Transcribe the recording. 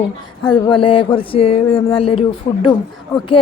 അതുപോലെ കുറച്ച് നല്ലൊരു ഫുഡും ഒക്കെ.